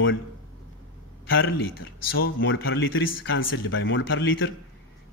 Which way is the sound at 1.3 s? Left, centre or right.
Left.